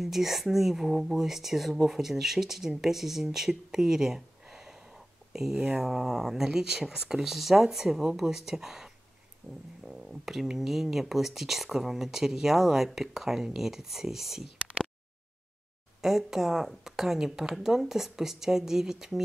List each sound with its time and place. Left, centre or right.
0.0 s speech: centre
9.4 s a sound: right
9.8 s speech: centre
16.0 s speech: centre